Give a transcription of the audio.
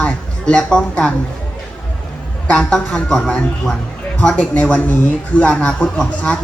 และป้องกัน การตั้งครรภ์ก่อนวัยอันควร เพราะเด็กในวันนี้คืออนาคตของชาติ